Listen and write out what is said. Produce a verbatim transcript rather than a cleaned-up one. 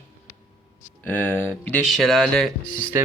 Ee, bir de şelale sistemi.